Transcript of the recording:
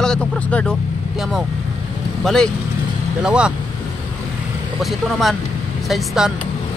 Talaga itong crash guard, oh. Tingnan mo. Bali. Dalawa. Tapos ito naman, side stand.